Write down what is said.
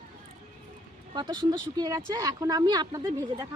কত সুন্দর শুকিয়ে গেছে। এখন আমি আপনাদের ভেজে দেখা।